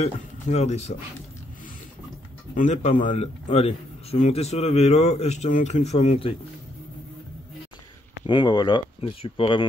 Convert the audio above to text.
Regardez ça. On est pas mal. Allez, je vais monter sur le vélo et je te montre une fois monté. Bon bah voilà, le support est monté.